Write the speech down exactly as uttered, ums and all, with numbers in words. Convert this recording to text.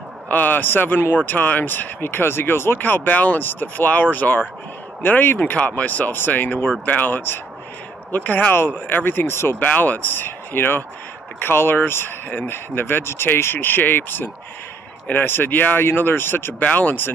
uh, seven more times, because he goes, look how balanced the flowers are. And then I even caught myself saying the word balance. Look at how everything's so balanced, you know, the colors and, and the vegetation shapes. And, and I said, yeah, you know, there's such a balance in